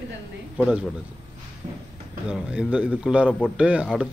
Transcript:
போட்டாச்சு போட்டாச்சு. இதுக்குள்ளார போட்டு அடுத்து.